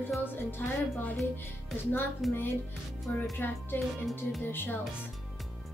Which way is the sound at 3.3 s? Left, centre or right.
Left.